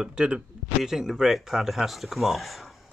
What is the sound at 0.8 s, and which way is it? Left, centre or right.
Speech, centre.